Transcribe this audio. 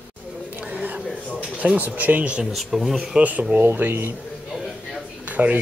Things have changed in the spoons. First of all, the curry